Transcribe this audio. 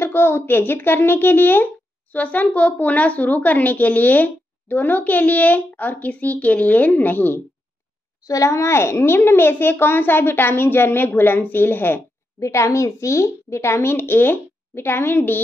को उत्तेजित करने के लिए, श्वसन को पुनः शुरू करने के लिए, दोनों के लिए और किसी के लिए नहीं। 16वां है, निम्न में से कौन सा विटामिन जल में घुलनशील है? Vitamin C, vitamin A, vitamin D।